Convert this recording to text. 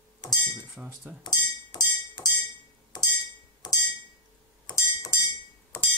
Make it a bit faster.